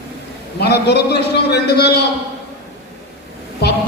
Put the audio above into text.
మన దురదృష్టం 2014.